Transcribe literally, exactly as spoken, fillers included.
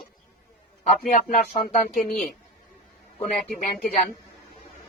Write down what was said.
আপনি আপনার সন্তানকে নিয়ে কোনো একটি ব্যাংকে যান।